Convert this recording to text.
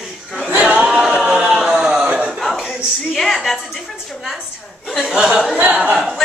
Okay, see? Yeah, that's a difference from last time.